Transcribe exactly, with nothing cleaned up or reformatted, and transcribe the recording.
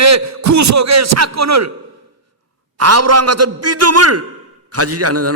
구속의 사건을, 아브라함 같은 믿음을 가지지 않는 자는.